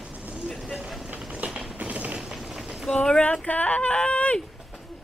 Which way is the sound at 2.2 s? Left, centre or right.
Centre.